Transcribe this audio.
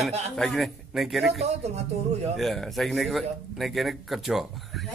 Saiki ning kene Ya toh turu ya. Ya, saiki ning kene kerja.